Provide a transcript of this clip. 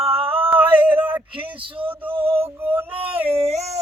রাখি শুধু গুণে।